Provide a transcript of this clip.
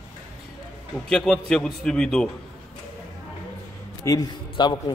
O que aconteceu com o distribuidor? Ele estava com